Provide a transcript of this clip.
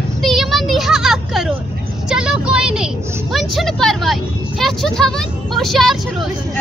تہٕ یِمن دی ہا 1 کرور۔ چلو کوئی نہیں، وۄنۍ چھُنہٕ پرواے، ہٮ۪تھ چھُ تھاوُن، ہوشیار چھُ روزُن۔